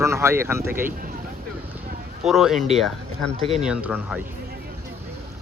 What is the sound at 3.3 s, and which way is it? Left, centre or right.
Speech, centre.